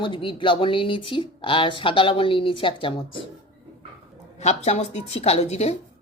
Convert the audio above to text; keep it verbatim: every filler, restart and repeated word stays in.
Bit লবণ নিয়ে নিয়েছি, আর সাদা লবণ নিয়ে নিয়েছি এক চামচ। হাফ চামচ দিচ্ছি কালো জিরে।